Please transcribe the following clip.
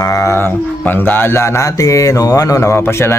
Panggala natin o ano, napapasyalan.